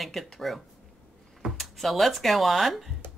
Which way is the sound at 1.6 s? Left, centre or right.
Centre.